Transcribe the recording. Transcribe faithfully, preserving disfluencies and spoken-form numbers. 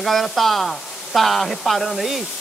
A galera tá, tá reparando aí.